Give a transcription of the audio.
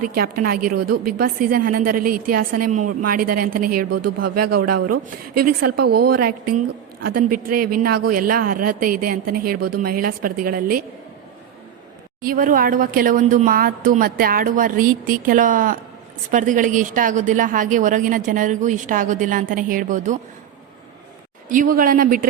Captain ಆಗಿರೋದು. Big boss season 11ರಲ್ಲಿ ಇತಿಹಾಸನೇ ಮಾಡಿದ್ದಾರೆ ಅಂತಲೇ ಹೇಳ್ಬೋದು ಭವ್ಯ ಗೌಡ ಅವರು. ಇವ್ರಿಗೆ ಸ್ವಲ್ಪ ಓವರ್ ಆ್ಯಕ್ಟಿಂಗ್, ಅದನ್ನು ಬಿಟ್ಟರೆ ವಿನ್ ಆಗೋ ಎಲ್ಲ ಅರ್ಹತೆ ಇದೆ ಅಂತಲೇ ಹೇಳ್ಬೋದು ಮಹಿಳಾ ಸ್ಪರ್ಧಿಗಳಲ್ಲಿ. ಇವರು ಆಡುವ ಕೆಲವೊಂದು ಮಾತು ಮತ್ತು ಆಡುವ ರೀತಿ ಕೆಲ ಸ್ಪರ್ಧಿಗಳಿಗೆ ಇಷ್ಟ ಆಗೋದಿಲ್ಲ, ಹಾಗೆ ಹೊರಗಿನ ಜನರಿಗೂ ಇಷ್ಟ ಆಗೋದಿಲ್ಲ ಅಂತಲೇ ಹೇಳ್ಬೋದು. ಇವುಗಳನ್ನು ಬಿಟ್ಟರೆ.